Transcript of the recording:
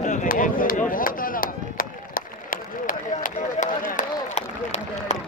बहुत आला।